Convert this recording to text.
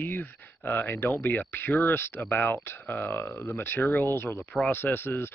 And don't be a purist about the materials or the processes.